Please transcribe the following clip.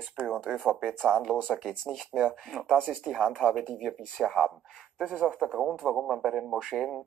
SPÖ und ÖVP, zahnloser geht's nicht mehr. Ja. Das ist die Handhabe, die wir bisher haben. Das ist auch der Grund, warum man bei den Moscheen